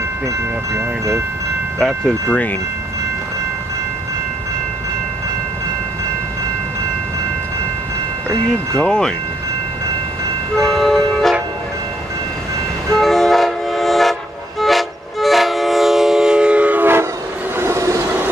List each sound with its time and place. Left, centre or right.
0.7 s speech: right
1.8 s speech: centre
2.2 s wind chime: left
8.7 s speech: centre
10.5 s train: centre
12.9 s train: centre
17.6 s train: right